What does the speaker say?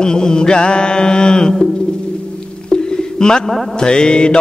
Ra. Mắt thì.